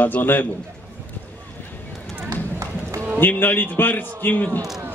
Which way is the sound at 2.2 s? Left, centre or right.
Right.